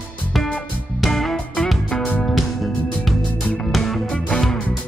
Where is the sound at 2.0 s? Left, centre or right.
Left.